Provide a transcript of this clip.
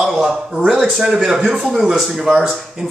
Ottawa. We're really excited about a beautiful new listing of ours in